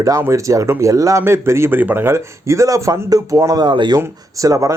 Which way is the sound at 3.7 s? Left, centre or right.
Right.